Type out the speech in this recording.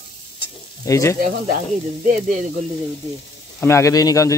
এই যে এখন আগে দে দে গলে দে। আমি আগে দিইনি, কারণ।